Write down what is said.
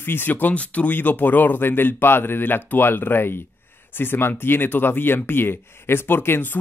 Edificio construido por orden del padre del actual rey. Si se mantiene todavía en pie, es porque en su